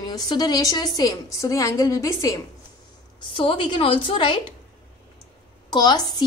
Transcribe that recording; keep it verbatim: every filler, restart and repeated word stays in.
So the ratio is same. So the angle will be same. So we can also write cos C.